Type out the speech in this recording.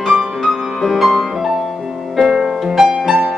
(no speech)